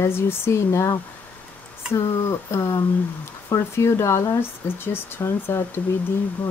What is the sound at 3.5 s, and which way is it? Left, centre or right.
Speech, left.